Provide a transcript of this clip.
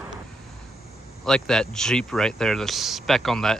I like that Jeep right there, the speck on that